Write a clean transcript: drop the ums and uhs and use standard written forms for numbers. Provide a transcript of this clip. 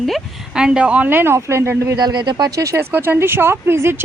And online, offline రెండు విధాలుగా అయితే పర్చేస్ చేసుకోవచ్చు అండి. Shop visit.